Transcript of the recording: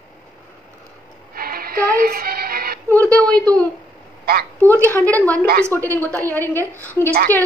Guys, ಮುರಿದೇ ಹೋಯ್ತು ಪೂರ್ತಿ. 101 rupees ಕೊಟ್ಟಿದ್ದೀನಿ ಗೊತ್ತಾ ಇಯರಿಂಗ್ಗೆ? ಹಂಗೆ ಎಷ್ಟು.